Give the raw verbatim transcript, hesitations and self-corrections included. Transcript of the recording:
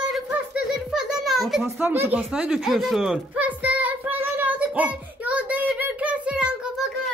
Pastaları falan aldık. O pasta mısın? Pastayı döküyorsun. Evet, pastalar falan aldık Oh. ve yolda yürürken Siren kafa.